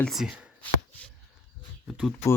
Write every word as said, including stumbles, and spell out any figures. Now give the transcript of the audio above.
Тут по.